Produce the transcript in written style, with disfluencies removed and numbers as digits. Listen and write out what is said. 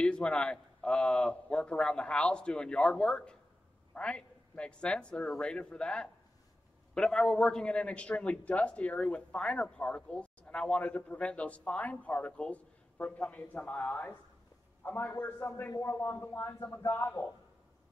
When I work around the house doing yard work, right? Makes sense. They're rated for that. But if I were working in an extremely dusty area with finer particles and I wanted to prevent those fine particles from coming into my eyes, I might wear something more along the lines of a goggle.